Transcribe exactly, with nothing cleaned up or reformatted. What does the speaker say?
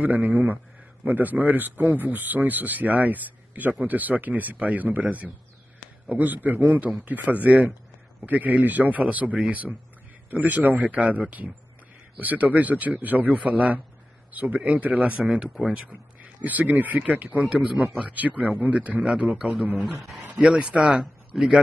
Dúvida nenhuma, uma das maiores convulsões sociais que já aconteceu aqui nesse país, no Brasil. Alguns me perguntam o que fazer, o que a religião fala sobre isso. Então deixa eu dar um recado aqui. Você talvez já, te, já ouviu falar sobre entrelaçamento quântico. Isso significa que quando temos uma partícula em algum determinado local do mundo e ela está ligada